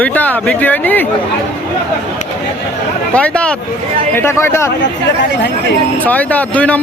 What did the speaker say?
দুইটা বিক্রি হয়নি? কয় দাঁত এটা? কয় দাঁত? ছয় দাঁত। 2 নম্বর।